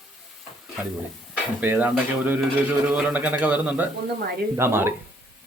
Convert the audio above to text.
അടിപൊളി. ഇപ്പം ഏതാണ്ടൊക്കെ ഒരു ഒരു ഒരു ഒരു പോലെ ഉണ്ടൊക്കെ വരുന്നുണ്ട്. ഒന്ന് മാറി. ഇതാ മാറി.